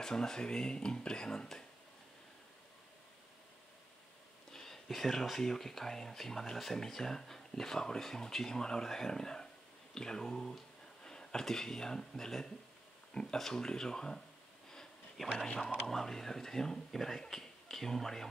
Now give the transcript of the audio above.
La zona se ve impresionante. Ese rocío que cae encima de la semilla le favorece muchísimo a la hora de germinar. Y la luz artificial de LED azul y roja. Y bueno, ahí vamos a abrir la habitación y veréis que un mareo.